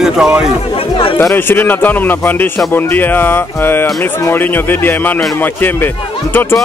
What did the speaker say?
Tarehe 25 mnapandisha bondia Hamis Mourinho dhidi ya Emmanuel Mwakyembe. Mtoto.